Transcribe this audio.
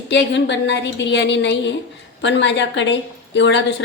शिट्ट्या घेऊन बनणारी बिर्याणी नाही आहे, पण माझ्याकडे एवढा दुसरा.